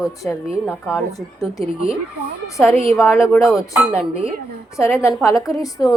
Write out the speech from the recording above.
వచ్చేవి నా కాళ్ళ చుట్టూ తిరిగి. సరే ఇవాళ కూడా వచ్చిందండి. సరే దాన్ని పలకరిస్తూ.